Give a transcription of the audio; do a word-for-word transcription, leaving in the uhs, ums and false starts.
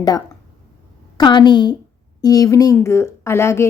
కానీ ఈవినింగ్ అలాగే.